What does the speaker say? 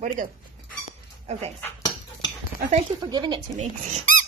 Where'd it go? Oh, thanks. Oh, thank you for giving it to me.